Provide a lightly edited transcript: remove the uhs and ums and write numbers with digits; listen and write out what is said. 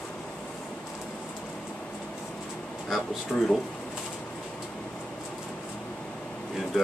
Apple strudel. And